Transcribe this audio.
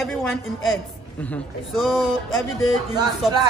Everyone in earth. So every day you.